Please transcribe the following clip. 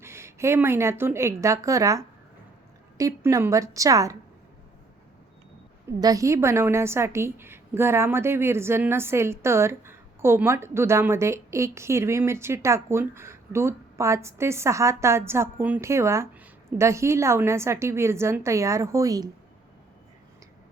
हे महिन्यातून एकदा करा. टिप नंबर 4, दही बनवण्यासाठी घरामध्ये विरजण नसेल तर कोमट दुधामध्ये एक हिरवी मिरची टाकून दूध 5 ते 6 तास झाकून ठेवा. दही लावण्यासाठी विरजण तयार होईल.